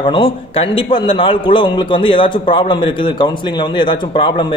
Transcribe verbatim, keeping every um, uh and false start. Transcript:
ஆகணும். கண்டிப்பாக அந்த நாளுக்குள்ளே உங்களுக்கு வந்து ஏதாச்சும் ப்ராப்ளம் இருக்குது, கவுன்சிலிங்கில் வந்து ஏதாச்சும் ப்ராப்ளம்.